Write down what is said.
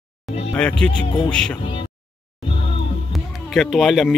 Aí aqui de colcha, que é toalha.